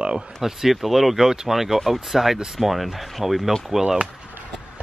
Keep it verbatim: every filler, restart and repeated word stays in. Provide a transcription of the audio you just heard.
Let's see if the little goats want to go outside this morning while we milk Willow.